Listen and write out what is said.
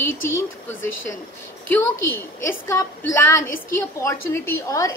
18th position, क्योंकि इसका plan, इसकी अपॉर्चुनिटी और